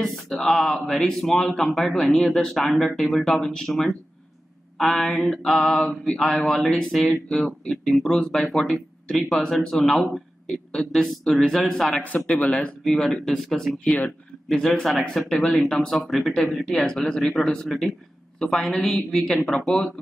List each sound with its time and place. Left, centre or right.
0.0 s speech: centre
2.0 s mantra: centre
2.3 s speech: centre
4.7 s mantra: centre
12.0 s speech: left
12.8 s speech: centre